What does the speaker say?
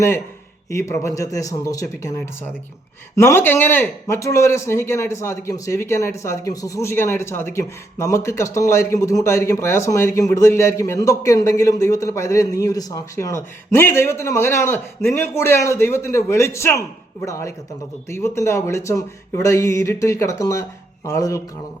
ഈ പ്രപഞ്ചത്തെ സന്തോഷിപ്പിക്കാനായിട്ട് സാധിക്കും? നമുക്കെങ്ങനെ മറ്റുള്ളവരെ സ്നേഹിക്കാനായിട്ട് സാധിക്കും, സേവിക്കാനായിട്ട് സാധിക്കും, ശുശ്രൂഷിക്കാനായിട്ട് സാധിക്കും? നമുക്ക് കഷ്ടങ്ങളായിരിക്കും, ബുദ്ധിമുട്ടായിരിക്കും, പ്രയാസമായിരിക്കും, വിടുതലില്ലായിരിക്കും, എന്തൊക്കെ ഉണ്ടെങ്കിലും ദൈവത്തിന്റെ പൈതലേ, നീ ഒരു സാക്ഷിയാണ്, നീ ദൈവത്തിന്റെ മകനാണ്, നിന്നിൽ കൂടെയാണ് ദൈവത്തിന്റെ വെളിച്ചം ഇവിടെ ആളിക്കത്തേണ്ടത്. ദൈവത്തിന്റെ ആ വെളിച്ചം ഇവിടെ ഈ ഇരുട്ടിൽ കിടക്കുന്ന ആളുകൾ കാണണം.